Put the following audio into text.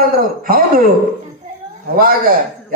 ಅಂದ್ರು. ಹೌದು. ಅವಾಗ.